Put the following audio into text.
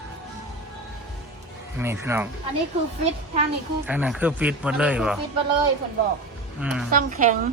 นี่พี่น้อง อันนี้คือฟิต ทางนี้คือ ทางนั้นคือฟิตหมดเลยบ่ ฟิตมาเลยเพิ่นบอก อืม ต้องแข็ง